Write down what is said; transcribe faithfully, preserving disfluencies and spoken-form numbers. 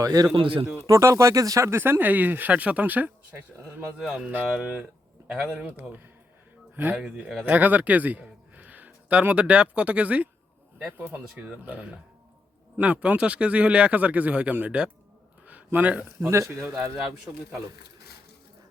এরকম দিচ্ছেন। টোটাল কয় কেজি সার দিচ্ছেন এই ষাট শতাংশে? ষাট মাঝে আপনার এক হাজারের মতো হবে। হ্যাঁ? এক কেজি, এক হাজার। এক হাজার কেজি। তার মধ্যে ড্যাপ কত কেজি? দেখ পঞ্চাশ কেজি দাঁড়ান না। না, পঞ্চাশ কেজি হলে এক হাজার কেজি হয় কেমনে ড্যাপ? মানে পঞ্চাশ কেজি হবে, আর আর সবজি কালো।